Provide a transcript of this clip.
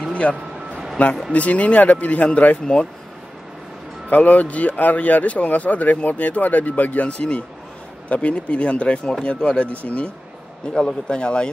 Miliar. Nah, di sini ini ada pilihan drive mode. Kalau GR Yaris kalau nggak salah drive mode-nya itu ada di bagian sini. Tapi ini pilihan drive mode-nya itu ada di sini. Ini kalau kita nyalain.